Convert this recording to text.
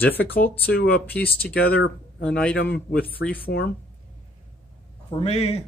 Difficult to piece together an item with FreeForm? For me,